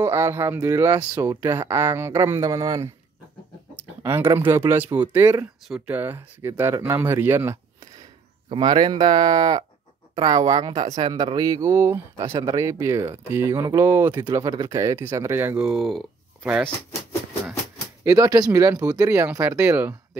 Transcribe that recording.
Alhamdulillah sudah angkrem teman-teman. Angkrem 12 butir, sudah sekitar 6 harian lah. Kemarin tak terawang, tak senteri ku, tak senteri piye? Di ngono ku lho, didelok fertil gae, di senteri nganggo flash. Nah, itu ada 9 butir yang fertil.